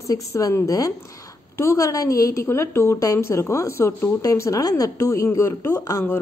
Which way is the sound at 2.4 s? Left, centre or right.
Left.